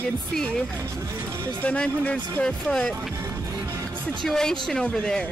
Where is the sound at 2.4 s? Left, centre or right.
Centre.